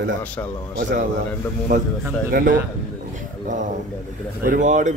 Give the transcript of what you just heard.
മാഷാ അല്ലാ. 2-3 ദിവസമായി. ഒരുപാട്.